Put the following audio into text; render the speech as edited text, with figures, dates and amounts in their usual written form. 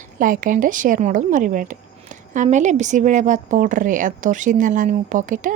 Like and share ಮಾಡೋದು ಮರಿಬೇಡ್ರಿ. ಆಮೇಲೆ bisibelebath powder ರೀ, ಅದು ತೋರಿಸಿದ್ನಲ್ಲ ನಿಮ್ಗೆ ಪಾಕೆಟ್.